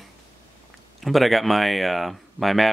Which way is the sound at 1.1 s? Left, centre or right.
Centre.